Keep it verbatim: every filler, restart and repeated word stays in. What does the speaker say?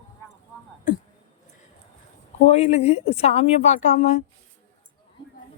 கோயிலுக்கு சாமியை பார்க்காம.